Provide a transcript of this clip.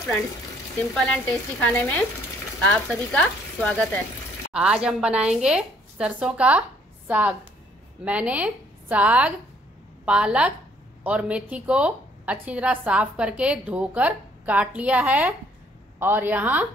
Friends, simple and tasty खाने में आप सभी का स्वागत है। आज हम बनाएंगे सरसों का साग। मैंने साग, पालक और मेथी को अच्छी तरह साफ करके धोकर काट लिया है और यहाँ।